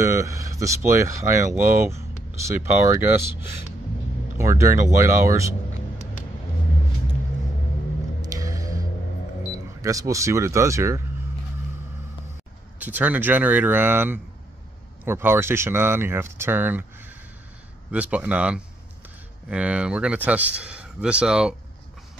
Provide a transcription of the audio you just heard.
To display high and low to save power, I guess, or during the light hours. I guess we'll see what it does here. To turn the generator on or power station on, you have to turn this button on, and we're going to test this out.